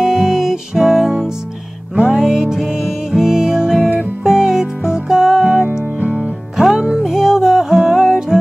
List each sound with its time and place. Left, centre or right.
0.0 s music: centre
5.9 s music: right
6.5 s music: centre